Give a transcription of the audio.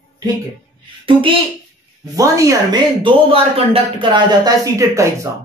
ठीक है, क्योंकि 1 ईयर में 2 बार कंडक्ट कराया जाता है सीटेट का एग्जाम।